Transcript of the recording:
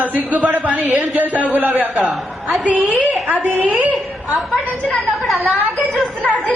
సిగ్గుపడే పని ఏం చేశావు గులాబీ అక్కడ? అది అప్పటి నుంచి నన్ను ఒకడు అలాగే చూస్తున్నాడు.